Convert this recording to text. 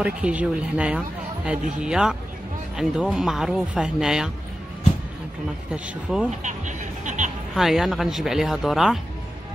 كيجيو لهنايا. هذه هي عندهم معروفة هنايا كما كتشوفوا. هاي أنا غنجيب عليها دوره.